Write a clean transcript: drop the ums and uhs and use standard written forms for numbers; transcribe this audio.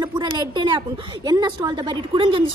ಪೂರ ಎಡ್ಡೆನೆ ಆಪುಂಡು. ಎನ್ನ ಸ್ಟಾಲ್ ದ ಬರಿಟ್ ಕುಡೊಂಜೊಂಜಿ.